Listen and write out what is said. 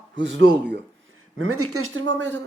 hızlı oluyor. Meme dikleştirme ameliyatında